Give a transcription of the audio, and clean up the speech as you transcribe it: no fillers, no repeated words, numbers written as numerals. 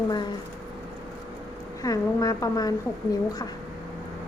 มา ห่างลงมาประมาณ 6 นิ้วค่ะ